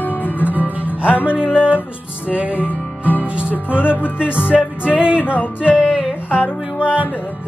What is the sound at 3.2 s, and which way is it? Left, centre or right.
Music, right.